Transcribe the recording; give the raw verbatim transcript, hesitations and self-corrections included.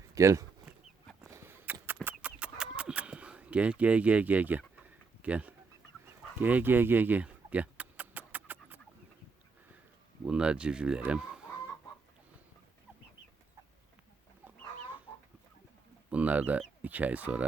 Gel. Gel gel gel gel gel. Gel. Gel gel gel gel gel. Bunlar civcivlerim. Bunlar da iki ay sonra.